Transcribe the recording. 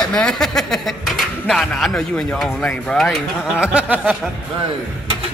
Man. Nah, I know you in your own lane, bro. I ain't. Man.